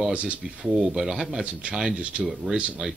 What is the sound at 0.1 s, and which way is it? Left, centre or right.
Speech, right.